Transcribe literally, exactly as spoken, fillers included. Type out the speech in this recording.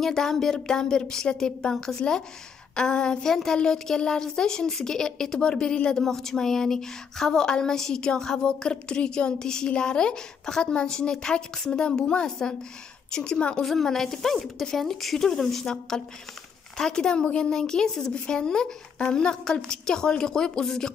Dam berib dam berib ishlatyapman, qizlar. Fen tanlayotganlaringizda shunisiga e'tibor beringlar demoqchiman, ya'ni havo almashayotgan, havo kirib turayotgan teshiklari faqat mana shunday tag qismidan bo'lmasin. Chunki man o'zim mana aytyapmanku, bitta fenni kuydirdim shunaqa qilib. Tagidan bo'lgandan keyin siz bu fenni bunaqa qilib tikka holga qo'yib o'zizga.